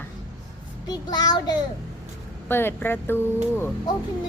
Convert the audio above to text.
Speak louder. เปิดประตู Open.